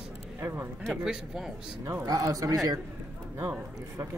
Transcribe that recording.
Everyone, get your... Place some walls. No. Uh-oh, somebody's here. No, you're fucking.